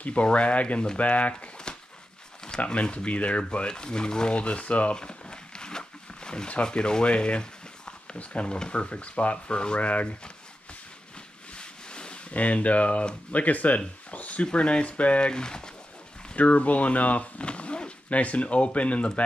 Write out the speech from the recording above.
Keep a rag in the back. It's not meant to be there, but when you roll this up and tuck it away, it's kind of a perfect spot for a rag. And like I said, super nice bag, durable enough, nice and open in the back.